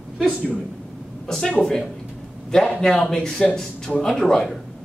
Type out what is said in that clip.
This unit, a single family. That now makes sense to an underwriter.